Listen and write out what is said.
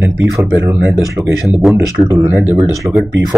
And P for perilunate dislocation, the bone distal to lunate, they will dislocate. P for